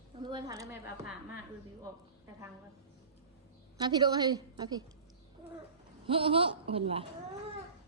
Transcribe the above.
มันรู้ว่าทานแล้วแม่ไปเอาผ่ามาเออบิวออกแต่ทางก่อน มาพี่ลูกมาพี่มาพี่ เฮ้อเฮ้อเพิ่นว่า